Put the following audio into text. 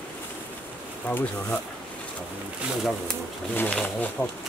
把卫生哈，啊，弄下路，我。